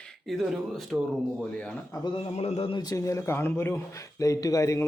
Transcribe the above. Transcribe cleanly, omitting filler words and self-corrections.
ഇതൊരു store room പോലെയാണ്. അപ്പോൾ ഇത് നമ്മൾ എന്താണെന്ന് വെച്ച് കഴിഞ്ഞാൽ കാണുമ്പോൾ ഒരു ലൈറ്റ് കാര്യങ്ങൾ.